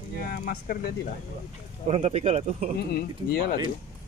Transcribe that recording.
Punya masker jadilah. Orang KPK lah tuh. Iyalah tuh.